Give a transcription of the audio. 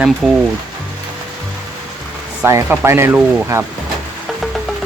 มพู ใส่เข้าไปในรูครับ